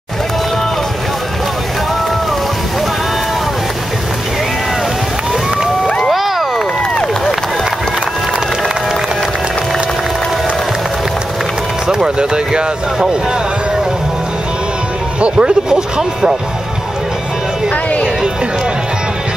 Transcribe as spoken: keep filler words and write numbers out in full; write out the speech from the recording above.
Whoa! Somewhere in there they got poles. Oh, where did the poles come from? I.